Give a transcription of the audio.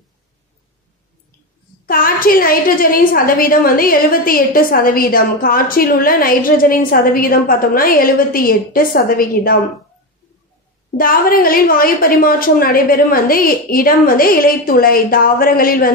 காற்றில் நைட்ரஜனின் சதவீதம் வந்து 78%. காற்றில் உள்ள நைட்ரஜனின் சதவிகிதம் பார்த்தோம்னா 78%. தாவரங்களில் வாயு பரிமாற்றம் நடைபெறும் வந்து இடம் வந்து இலைத்துளை. தாவரங்களில்.